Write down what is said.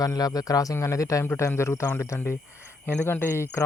కానీ లేకపోతే క్రాసింగ్ అనేది time to time జరుగుతూ ఉండిద్దండి. ఎందుకంటే ఈ